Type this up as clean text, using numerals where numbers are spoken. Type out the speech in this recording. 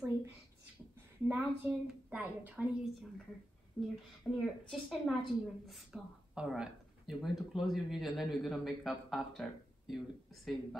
Sleep. Imagine that you're 20 years younger, and you're just imagine you're in the spa. All right, you're going to close your video and then we're going to make up after you say bye.